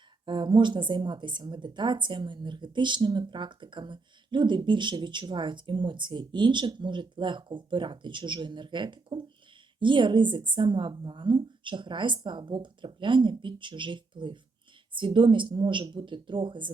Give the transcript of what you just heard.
Можна займатися медитаціями, енергетичними практиками. Люди більше відчувають емоції інших, можуть легко вбирати чужу енергетику. Є ризик самообману, шахрайства або потрапляння під чужий вплив. Свідомість може бути трохи